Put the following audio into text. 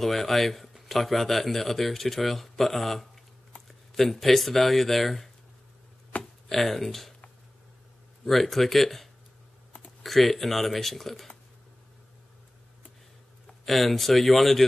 The way I talk about that in the other tutorial, but then paste the value there and right click it, create an automation clip. And so you want to do